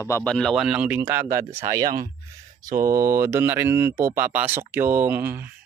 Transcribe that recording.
Babanlawan lang din kagad, sayang. So doon na rin po papasok yung